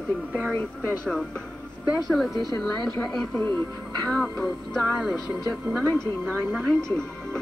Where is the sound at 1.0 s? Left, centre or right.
Centre.